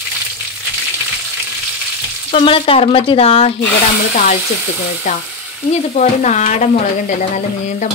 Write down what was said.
അപ്പം നമ്മളെ കർമ്മത്തി ഇതാ ഇവിടെ നമ്മൾ താളിച്ചെടുത്തിക്കണം കേട്ടോ. ഇനി ഇതുപോലെ നാടൻ മുളകുണ്ടല്ലോ, നല്ല നീണ്ട.